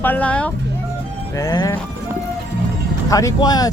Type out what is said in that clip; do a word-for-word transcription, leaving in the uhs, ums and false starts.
빨라요? 네. 다리 꼬아야.